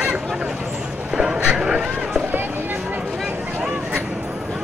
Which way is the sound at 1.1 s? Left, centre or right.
Centre.